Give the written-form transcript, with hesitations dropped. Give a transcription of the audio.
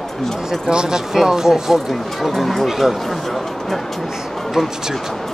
This is a door that closes. Folding goes there. Look, this. Don't cheat.